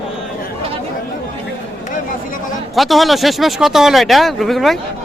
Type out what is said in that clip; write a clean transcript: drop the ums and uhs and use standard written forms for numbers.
কত হলো শেষমেশ, কত হলো এটা রফিকুল ভাই?